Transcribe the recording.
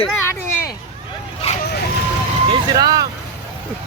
Jai Shriram.